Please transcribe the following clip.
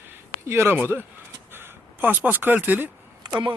Yaramadı. Paspas kaliteli ama.